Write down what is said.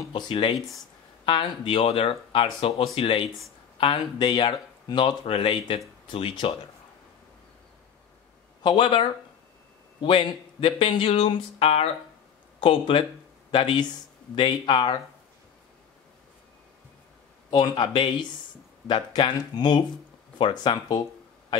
Oscillates and the other also oscillates, and they are not related to each other. However, when the pendulums are coupled, that is, they are on a base that can move, for example, I